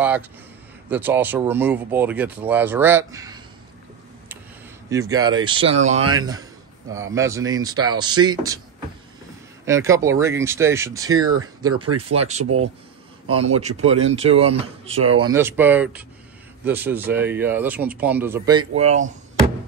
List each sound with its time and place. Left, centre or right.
0.8 s speech: centre
4.8 s speech: centre
9.7 s speech: centre
11.7 s speech: right
13.4 s speech: centre